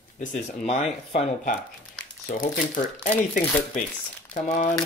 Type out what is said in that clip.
This is my final pack. So hoping for anything but base. Come on.